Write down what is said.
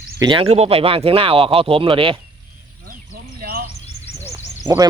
เป็นหยังคือบ่ไปบ้างเถียงหน้าออกเขาถมเหรอเด้ ถมแล้ว บ่ไป